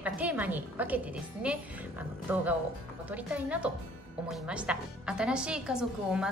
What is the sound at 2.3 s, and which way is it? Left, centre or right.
Speech, centre.